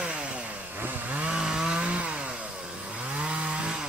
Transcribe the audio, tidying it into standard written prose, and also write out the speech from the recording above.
(no speech)